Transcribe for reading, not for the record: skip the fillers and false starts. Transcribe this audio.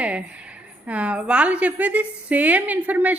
వాళ్ళు చెప్పేది same information.